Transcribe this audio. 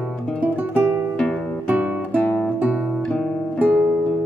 (no speech)